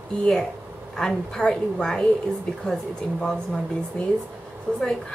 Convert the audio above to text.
Yeah, and partly why is because it involves my business. So I was like,